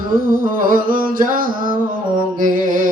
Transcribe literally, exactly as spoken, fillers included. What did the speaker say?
भूल जाओगे।